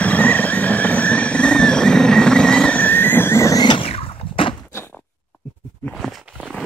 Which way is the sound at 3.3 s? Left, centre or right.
Left.